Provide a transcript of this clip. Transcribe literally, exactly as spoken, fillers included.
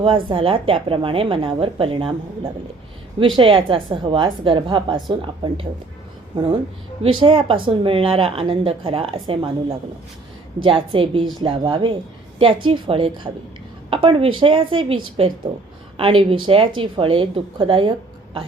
सहवास झाला त्याप्रमाणे मनावर परिणाम होऊ लागले. विषयाचा सहवास गर्भापासून आपण ठेवतो, म्हणून विषयापासून मिळणारा आनंद खरा असे मानू लागलो. ज्याचे बीज लावावे त्याची फळे खावी. आपण विषयाचे बीज पेरतो आणि विषयाची फळे दुःखदायक.